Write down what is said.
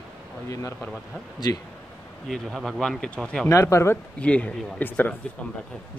और ये नर पर्वत है जी। ये जो है भगवान के चौथे नर पर्वत ये है इस तरफ जिस पर हम बैठे हैं।